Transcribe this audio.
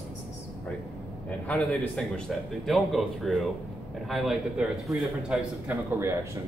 Right? And how do they distinguish that? They don't go through and highlight that there are three different types of chemical reactions.